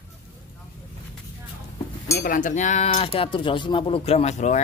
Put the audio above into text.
Ini pelancarnya sekitar 750 gram Mas Bro.